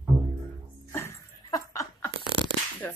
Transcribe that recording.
Yeah.